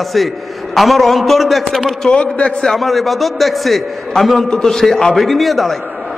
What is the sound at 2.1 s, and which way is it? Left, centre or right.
Speech, left.